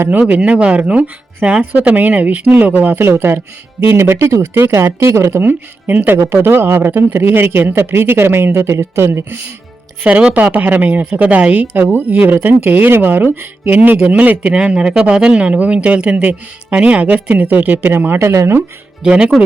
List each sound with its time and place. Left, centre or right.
0.0 s speech: right
4.5 s speech: right
5.4 s speech: right
10.0 s speech: right
18.2 s speech: right
19.0 s speech: centre